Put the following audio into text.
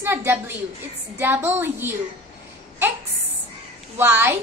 Not W, it's W. X, Y.